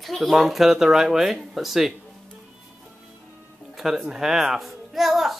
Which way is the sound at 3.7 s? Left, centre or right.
Centre.